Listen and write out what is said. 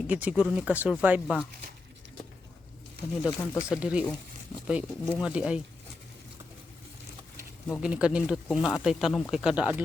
Gid siguro ni ka survive ba. Kani daghan pa sa diri oh. Napay bunga di ay. Mo gini kanindot kung naatay tanom kay kada adlaw.